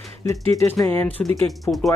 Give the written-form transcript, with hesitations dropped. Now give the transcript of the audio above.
એટલે સ્ટેટસના એન્ડ સુધી કંઈક ફોટો.